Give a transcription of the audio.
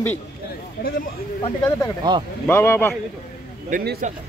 വാ വാ വാ. ഡെന്നീസ്.